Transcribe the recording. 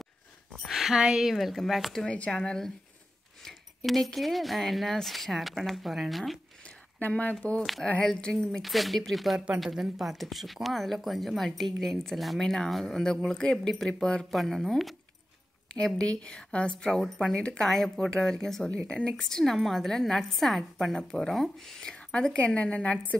Hi, welcome back to my channel. இன்றைக்கி நான் என்ன ஷேர் பண்ண போகிறேன்னா, நம்ம இப்போது health drink mix எப்படி ப்ரிப்பேர் பண்ணுறதுன்னு பார்த்துட்ருக்கோம். அதில் கொஞ்சம் மல்டி கிரெயின்ஸ் எல்லாமே நான் வந்து உங்களுக்கு எப்படி ப்ரிப்பேர் பண்ணணும், எப்படி ஸ்ப்ரவுட் பண்ணிவிட்டு காய போடுற வரைக்கும் சொல்லிட்டேன். நெக்ஸ்ட்டு நம்ம அதில் நட்ஸ் ஆட் பண்ண போகிறோம். அதுக்கு என்னென்ன நட்ஸ்